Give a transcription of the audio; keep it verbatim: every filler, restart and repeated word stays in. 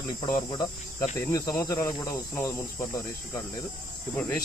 ఇప్పటి వరకు కూడా గత ఎనిమిది సంవత్సరాలు కూడా హుస్నాబాద్ మున్సిపాలిటీలో రేషన్ కార్డు లేదు. ఇప్పుడు రేషన్.